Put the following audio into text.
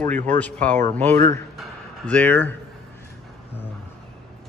40 horsepower motor there.